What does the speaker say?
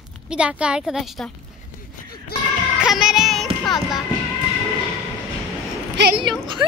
Bir dakika arkadaşlar. Kameraya el salla. Hello.